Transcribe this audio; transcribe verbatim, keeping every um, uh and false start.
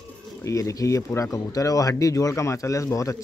ये देखिए ये पूरा कबूतर है और हड्डी जोड़ का माशाल्लाह बहुत अच्छा।